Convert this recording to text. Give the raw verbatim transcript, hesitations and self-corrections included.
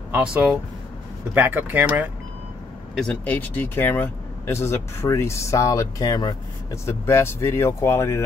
Also, the backup camera is an H D camera. This is a pretty solid camera. It's the best video quality that